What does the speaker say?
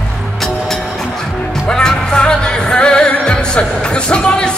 When I finally heard them say, can somebody